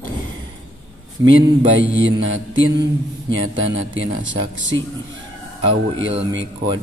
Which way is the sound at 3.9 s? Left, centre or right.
Right.